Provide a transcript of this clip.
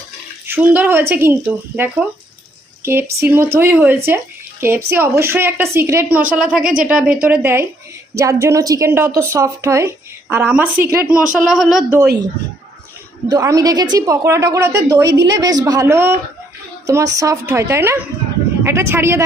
সুন্দর হয়েছে কিন্তু, দেখো কেএফসির মতোই হয়েছে। কেএফসি অবশ্যই একটা সিক্রেট মশলা থাকে যেটা ভেতরে দেয়, যার জন্য চিকেনটা অত সফট হয়। আর আমার সিক্রেট মশলা হলো দই। আমি দেখেছি পকোড়া টকোড়াতে দই দিলে বেশ ভালো তোমার সফট হয়, তাই না? একটা ছাড়িয়ে।